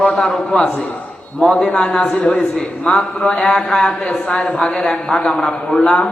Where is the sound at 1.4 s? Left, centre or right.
Centre.